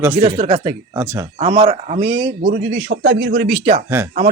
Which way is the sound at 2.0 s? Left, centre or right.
Right.